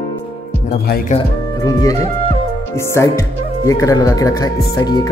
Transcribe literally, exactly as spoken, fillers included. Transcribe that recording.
मेरा भाई का रूम ये है, इस साइड ये कलर लगा के रखा है, इस साइड ये।